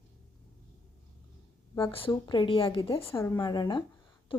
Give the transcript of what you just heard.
ಇವಾಗ ಸೂಪ್ ರೆಡಿಯಾಗಿದೆ, ಸರ್ವ್ ಮಾಡೋಣ.